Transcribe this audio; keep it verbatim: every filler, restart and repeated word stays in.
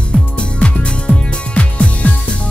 (no speech)